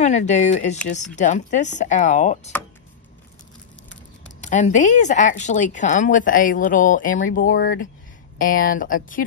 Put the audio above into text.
I'm gonna do is just dump this out. And these actually come with a little emery board and a